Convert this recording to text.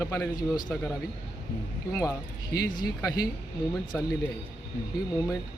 पाण्याची व्यवस्था करावी किंवा ही जी काही मुवमेंट चाललेली आहे, ही मुवमेंट.